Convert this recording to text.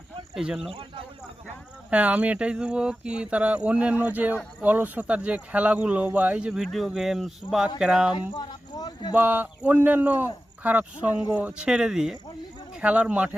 এই জন্য। হ্যাঁ, আমি এটাই দেবো কি তারা অন্যান্য যে অলসতার যে খেলাগুলো বা এই যে ভিডিও গেমস বা ক্যারাম বা অন্যান্য খারাপ সঙ্গ ছেড়ে দিয়ে খেলার মাঠে।